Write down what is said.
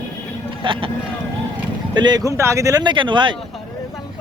তাহলে এই ঘুমটা আগে দিলেন না কেন ভাই?